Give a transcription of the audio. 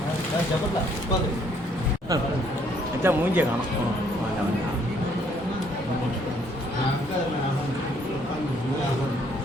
மச்சான் மூஞ்சிய காணோம். வேண்டாம் வேண்டாம்.